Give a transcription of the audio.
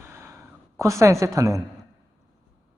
코사인 세타는